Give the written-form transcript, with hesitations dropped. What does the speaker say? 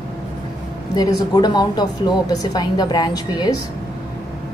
There is a good amount of flow opacifying the branch PAs.